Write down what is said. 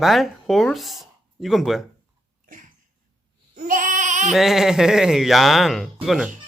말, horse. 이건 뭐야? 매, 양. 이거는?